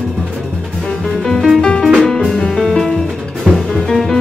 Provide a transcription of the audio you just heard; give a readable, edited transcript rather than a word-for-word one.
(no speech)